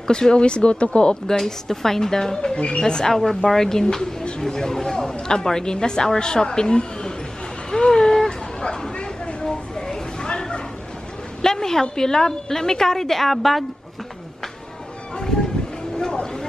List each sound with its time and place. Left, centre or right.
0.0 s speech: left
1.4 s a woman's voice: centre
2.5 s speech: left
2.8 s a woman's voice: left
7.7 s a sound: left
11.4 s a woman's voice: centre
16.0 s vehicle: left